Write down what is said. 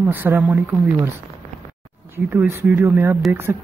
अस्सलाम वालेकुम व्यूअर्स। जी तो इस वीडियो में आप देख सकते।